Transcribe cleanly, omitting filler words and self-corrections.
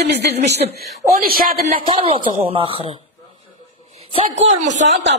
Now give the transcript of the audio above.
Dimizdirmişdim. Onu işlədim, nətər olacaq onun axırı? Sən qorxmursan da.